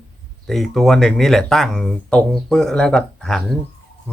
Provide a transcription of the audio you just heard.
แต่อีกตัวหนึ่งนี่แหละตั้งตรงเปื้อแล้วก็หัน